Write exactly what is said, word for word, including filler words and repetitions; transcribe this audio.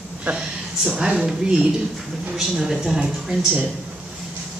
So I will read the version of it that I printed.